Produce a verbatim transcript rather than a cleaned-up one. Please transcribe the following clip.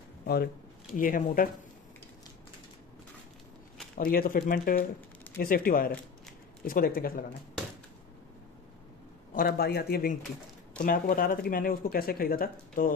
और ये है मोटर, और ये तो फिटमेंट, ये सेफ्टी वायर है, इसको देखते हैं कैसे लगाना है। और अब बारी आती है विंग की। तो मैं आपको बता रहा था कि मैंने उसको कैसे ख़रीदा था। तो।